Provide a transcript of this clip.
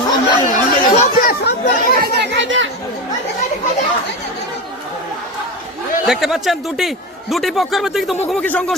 দেখতে পাচ্ছেন দুটি পক্ষের মধ্যে কিন্তু মুখোমুখি সংঘর্ষ।